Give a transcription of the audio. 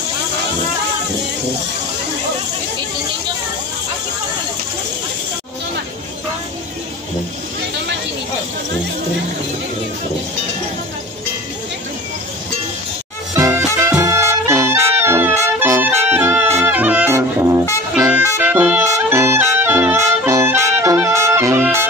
(no speech)